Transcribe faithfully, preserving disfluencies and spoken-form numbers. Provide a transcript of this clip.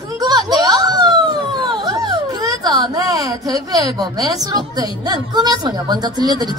궁금한데요? 그 전에 데뷔 앨범에 수록되어 있는 꿈의 소녀 먼저 들려드리도록.